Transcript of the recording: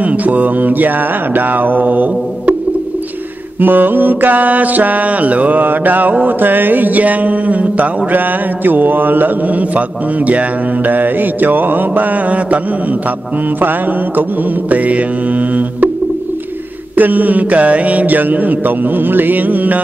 Phường giả đạo. Mượn ca sa lừa đảo thế gian, tạo ra chùa lớn Phật vàng để cho ba tánh thập phan cúng tiền. Kinh kệ vẫn tụng liên.